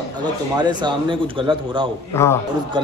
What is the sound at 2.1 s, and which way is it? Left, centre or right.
Speech, centre.